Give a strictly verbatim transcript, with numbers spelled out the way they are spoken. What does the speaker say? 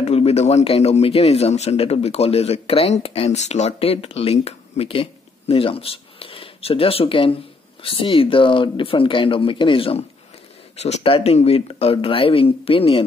Will be the one kind of mechanisms, and that will be called as a crank and slotted link mechanisms. So just you can see the different kind of mechanism. So starting with a driving pinion.